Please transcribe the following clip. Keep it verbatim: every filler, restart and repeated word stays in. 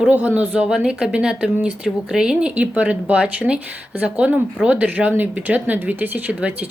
Прогнозований Кабінетом Міністрів України і передбачений Законом про Державний бюджет на дві тисячі двадцять.